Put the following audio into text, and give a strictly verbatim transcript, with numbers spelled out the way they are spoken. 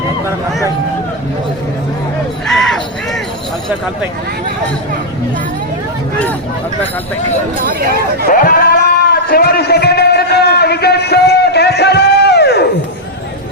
కలుతాయి కలుతాయి కలుతాయి కలుతాయి. పోరాడాలా, చివరి సెకండ్ వరకు విజయ్ కేకలు.